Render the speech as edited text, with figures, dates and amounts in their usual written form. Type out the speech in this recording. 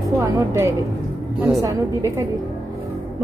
Fof a nodday ɓe. Hannde sa noddii ɓe kadi.